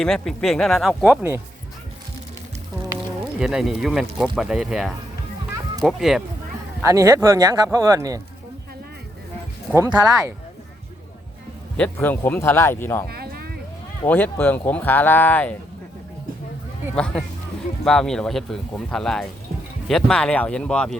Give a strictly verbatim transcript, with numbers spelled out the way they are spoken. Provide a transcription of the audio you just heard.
ไหมเป่งๆทั้งนั้นเอากบนี่ โอ้ยเห็นไอ้นี่อยู่แม่นกบบัดใดแท้ กบเอฟ อันนี้เฮ็ดเพิงหยังครับเขาเอิ้นนี่ ขมทะไล เฮ็ดเพิงขมทะไลพี่น้อง โอ้เฮ็ดเพิงขมขาลาย บ้า บ้ามีหรอว่าเฮ็ดเพิงขมทะลายเฮ็ดมาแล้วเห็นบ่พี่